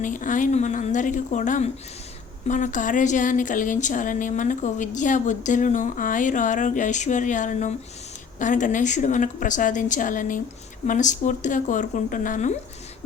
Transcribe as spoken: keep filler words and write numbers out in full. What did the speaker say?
ఆయన మనందరికీ కూడా మన కార్యజయాన్ని కలిగించాలని, మనకు విద్యా బుద్ధులను, ఆయుర ఆరోగ్య ఐశ్వర్యాలను మన గణేశుడు మనకు ప్రసాదించాలని మనస్ఫూర్తిగా కోరుకుంటున్నాను.